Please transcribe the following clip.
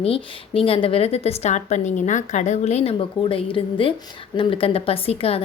நீங்கள் அந்த விரதத்தை ஸ்டார்ட் பண்ணிங்கன்னா கடவுளே நம்ம கூட இருந்து நம்மளுக்கு அந்த பசிக்காத.